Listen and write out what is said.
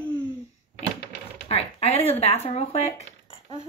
Okay. All right, I gotta go to the bathroom real quick.